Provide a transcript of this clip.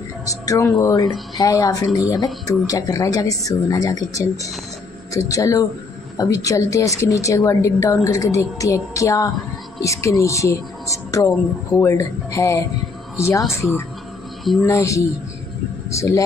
Strong hold है या फिर नहीं। अबे तू क्या कर रहा है, जाके सोना, जाके चल। तो चलो अभी चलते हैं इसके नीचे, एक बार डिग डाउन करके देखते हैं क्या इसके नीचे स्ट्रॉन्ग होल्ड है या फिर नहीं। सो।